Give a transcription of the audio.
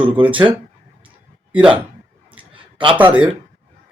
শুরু করেছে ইরান। কাতারের।